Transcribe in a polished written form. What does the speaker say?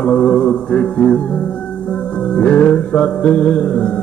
Looked at you, yes I did.